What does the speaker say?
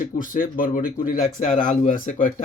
কুড়ছে, বরবটি কুড়ি রাখছে, আর আলু আছে কয়েকটা।